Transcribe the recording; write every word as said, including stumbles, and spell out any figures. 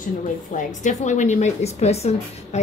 To red flags. Definitely when you meet this person, they